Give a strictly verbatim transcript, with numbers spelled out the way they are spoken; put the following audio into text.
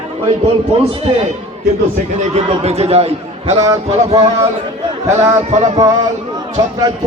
ওই গোল পোস্টে, কিন্তু সেখানে কিন্তু বেঁচে যায়। খেলার ফলাফল খেলার ফলাফল ছত্রাজিতপুর।